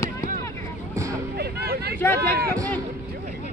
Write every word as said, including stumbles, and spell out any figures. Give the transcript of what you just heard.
Jack, Jack, come in.